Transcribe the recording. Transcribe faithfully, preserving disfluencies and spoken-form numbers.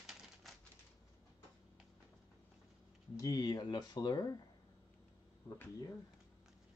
Guy Lafleur, rookie year.